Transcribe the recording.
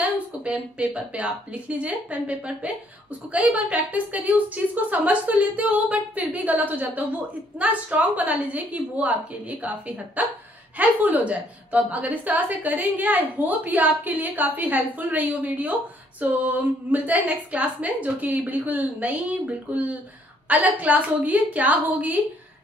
उसको pen paper पे आप लिख लीजिए, पेन पेपर पे उसको कई बार प्रैक्टिस करिए। उस चीज को समझ तो लेते हो बट फिर भी गलत हो जाता है, वो इतना स्ट्रांग बना लीजिए कि वो आपके लिए काफी हद तक हेल्पफुल हो जाए। तो अब अगर इस तरह से करेंगे, I hope ये आपके लिए काफी हेल्पफुल रही हो वीडियो। सो मिलते हैं नेक्स्ट क्लास में, जो कि बिल्कुल नई, बिल्कुल अलग क्लास होगी। क्या होगी?